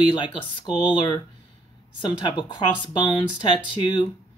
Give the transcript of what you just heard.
Like a skull or some type of crossbones tattoo.